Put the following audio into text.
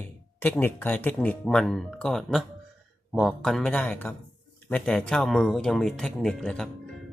เทคนิคใครเทคนิคมันก็เนาะ บอกกันไม่ได้ครับ แม้แต่เช่ามือก็ยังมีเทคนิคเลยครับ